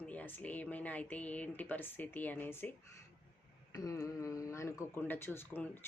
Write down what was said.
అసలు ఏమైనా అయితే ఏంటి పరిస్థితి అనేసి అనుకోకుండా.